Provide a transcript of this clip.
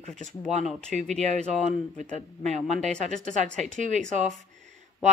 With just one or two videos on with the Mail Monday. So I just decided to take 2 weeks off.